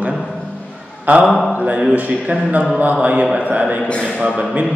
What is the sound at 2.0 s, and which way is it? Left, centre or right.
A man's voice, right.